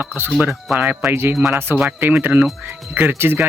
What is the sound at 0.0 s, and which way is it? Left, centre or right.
Speech, right.